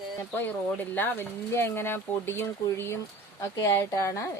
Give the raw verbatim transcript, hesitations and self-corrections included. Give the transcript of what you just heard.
ഇപ്പോൾ ഈ റോഡില്ല, വലിയ ഇങ്ങനെ പൊടിയും കുഴിയും ഒക്കെ ആയിട്ടാണ്.